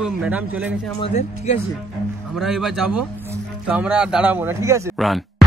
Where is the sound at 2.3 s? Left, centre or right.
Centre.